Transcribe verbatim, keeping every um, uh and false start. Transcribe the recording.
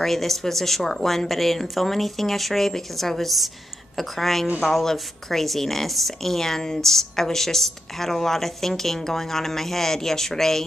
This was a short one, but I didn't film anything yesterday because I was a crying ball of craziness, and I was just had a lot of thinking going on in my head yesterday.